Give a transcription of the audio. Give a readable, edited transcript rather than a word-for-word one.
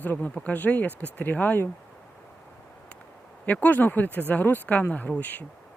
Зроблено, покажи, я спостерігаю. Як кожного входиться загрузка на гроші.